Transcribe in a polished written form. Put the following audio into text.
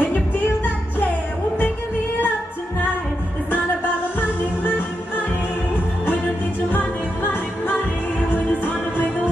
Can you feel that? Yeah, we're making it up tonight. It's not about the money, money, money. We don't need your money, money, money. We just wanna make the